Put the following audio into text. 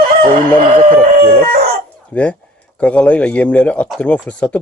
Boyunlarını uzatarak gidiyorlar ve gagalarıyla yemleri attırma fırsatı.